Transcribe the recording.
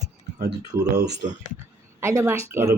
Hadi Tuğra Usta. Hadi başlayalım.